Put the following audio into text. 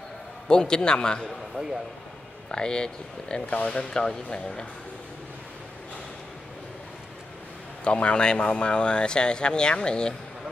49 năm à? Mới ra. Tại em coi đến coi chiếc này nữa. Còn màu này màu xám nhám này nhiêu?